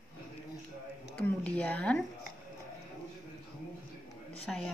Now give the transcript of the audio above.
Kemudian saya